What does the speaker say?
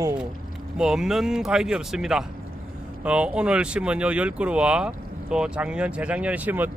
뭐 없는 과일이 없습니다. 오늘 심은 요 10그루와 또 작년, 재작년에 심었던.